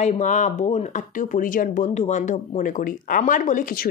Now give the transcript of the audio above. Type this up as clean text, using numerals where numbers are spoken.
মা, বোন, আত্মীয় পরিজন, বন্ধু বান্ধব মনে করি, আমার বলে কিছু।